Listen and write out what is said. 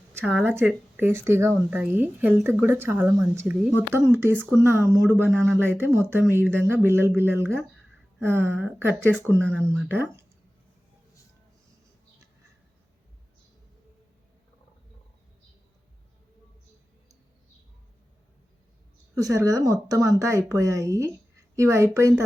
చాలా టేస్టీగా ఉంటాయి, హెల్త్కి కూడా చాలా మంచిది. మొత్తం తీసుకున్న 3 బనానాలు అయితే మొత్తం ఈ విధంగా బిల్లలు బిల్లలుగా కట్ చేసుకున్నాను అనమాట. చూసారు కదా, మొత్తం అంతా అయిపోయాయి. ఇవి అయిపోయిన